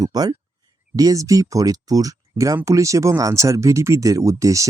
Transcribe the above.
Super, DSB Faridpur, গ্রাম police এবং answer ভিডিপিদের উদ্দেশ্যে।